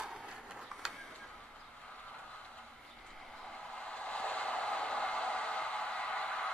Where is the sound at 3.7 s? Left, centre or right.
Left.